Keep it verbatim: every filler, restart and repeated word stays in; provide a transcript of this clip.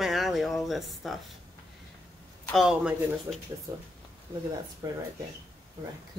My alley, all this stuff. Oh my goodness, look at this one. Look at that spread right there. Raccoon.